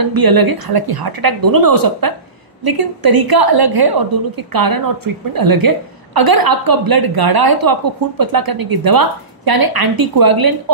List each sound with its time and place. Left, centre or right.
0.0 s a woman's voice: right